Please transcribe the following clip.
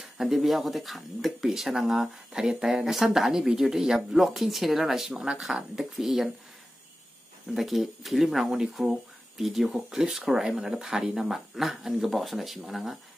Indiba iakode kan·dikbesan anga tariataia. Iasan da·alni video-de ia vlogging channel-o na·simangna kan·dikbee ian indake film-rangoniko video-ko clips-ko ra·e man·ara tarina man·a ingipa osan na·simangna anga.